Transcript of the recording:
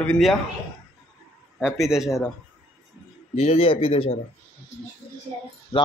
Vindhya, happy Dussehra. जीजा जी, happy Dussehra.